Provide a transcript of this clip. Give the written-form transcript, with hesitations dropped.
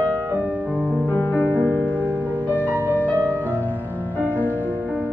(no speech)